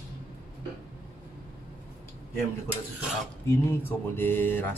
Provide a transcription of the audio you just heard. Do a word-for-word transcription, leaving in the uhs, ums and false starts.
Ya, bila kau dah tutup api ni, kau boleh rasa.